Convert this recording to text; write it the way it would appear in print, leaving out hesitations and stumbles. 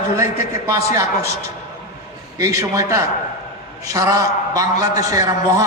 জুলাই থেকে 5ই আগস্ট এই সময়টা সারা বাংলাদেশে এরা মহা।